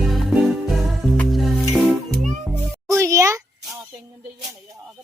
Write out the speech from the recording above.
കുഴിയാ. ആ, തെങ്ങിൻ തയ്യാണ്. ആകെ.